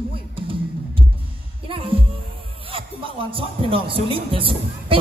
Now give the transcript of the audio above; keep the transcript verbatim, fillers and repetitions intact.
อีนั่ง มาอ่อนซ้อนพี่น้องสุรินทร์แต่สุ เป็น